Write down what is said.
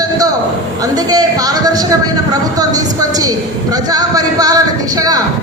అందుకే పారదర్శకమైన ప్రభుత్వం తీసుకొచ్చి ప్రజా పరిపాలన దిశగా.